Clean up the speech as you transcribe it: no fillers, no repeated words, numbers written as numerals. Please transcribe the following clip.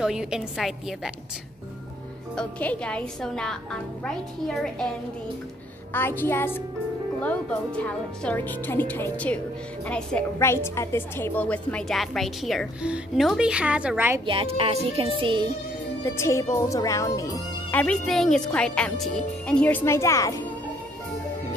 Show you inside the event. Okay guys, so now I'm right here in the IGS Global Talent Search 2022, and I sit right at this table with my dad right here. Nobody has arrived yet, as you can see the tables around me. Everything is quite empty, and here's my dad.